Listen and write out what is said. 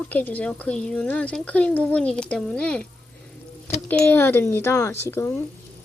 해주세요. 그 이유는 생크림 부분이기 때문에 작게 해야 됩니다. 지금.